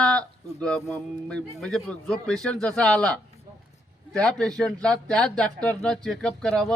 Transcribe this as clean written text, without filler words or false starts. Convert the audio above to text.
म्हणजे जो पेशंट जसा आला त्या पेशंटला त्याच डॉक्टरनं चेकअप करावं.